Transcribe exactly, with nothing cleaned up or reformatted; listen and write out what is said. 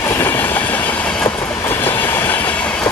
(no speech)